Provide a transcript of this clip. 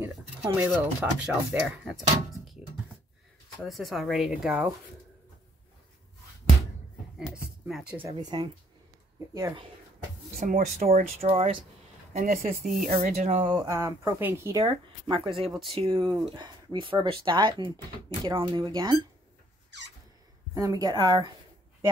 Homemade little top shelf there. That's cute. So this is all ready to go. And it matches everything. Yeah, some more storage drawers. And this is the original propane heater. Mark was able to refurbish that and make it all new again. And then we get our